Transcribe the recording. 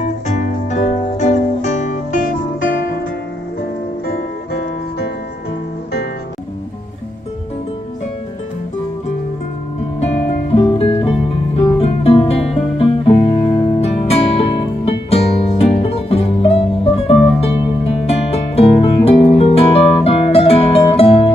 (no speech)